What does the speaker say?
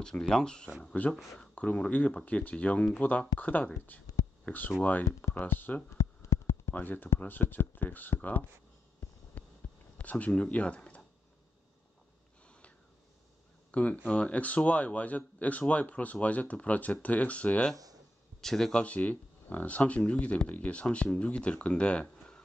양수잖아. 그죠? 그러므로 이게 바뀌겠지. 0보다 크다 되겠지. xy 플러스 yz 플러스 zx가 36 이하가 됩니다. 그러면 xy, yz, xy 플러스 yz 플러스 zx의 최대값이 36이 됩니다. 이게 36이 될 건데.